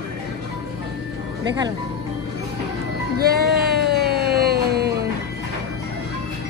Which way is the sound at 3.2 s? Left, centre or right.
Right.